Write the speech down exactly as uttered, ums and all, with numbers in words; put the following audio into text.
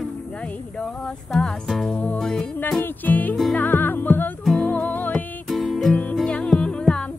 Ngày đó xa rồi, nay chỉ là mơ thôi, đừng nhắc làm.